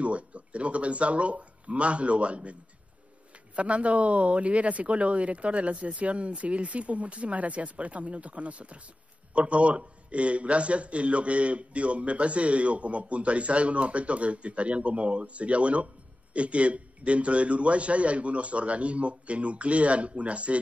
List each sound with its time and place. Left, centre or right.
0.0 s a man's voice: right
3.5 s a man's voice: right